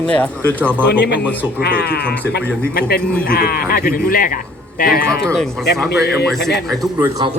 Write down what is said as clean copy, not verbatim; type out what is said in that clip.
เลยเหรอ แต่จาบา ตัวนี้มัน บอกว่ามันส่งระเบิดที่ทำเสร็จไปยังนิคม มันเป็น ที่ไม่อยู่บนแผนที่ 5.1รุ่นแรกอ่ะ แต่ คุณคาร์เตอร์ประสานไป MI6 ให้ทุกหน่วยข่าว